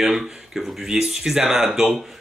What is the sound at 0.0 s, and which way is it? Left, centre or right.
Speech, centre.